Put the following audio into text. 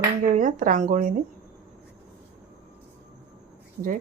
घेऊयात रांगोळीने, म्हणजे.